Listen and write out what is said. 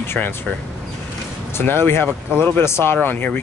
Transfer. So now that we have a little bit of solder on here, we